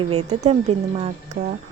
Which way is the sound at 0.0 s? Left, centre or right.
Right.